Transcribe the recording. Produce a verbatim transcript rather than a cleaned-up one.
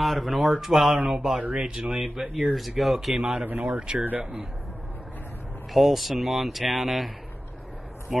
Out of an orchard, well, I don't know about originally, but years ago it came out of an orchard up in Polson, Montana.